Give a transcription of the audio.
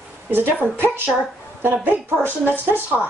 is a different picture than a big person that's this high.